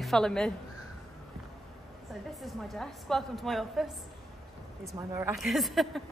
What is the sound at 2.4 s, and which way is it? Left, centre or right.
Speech, centre.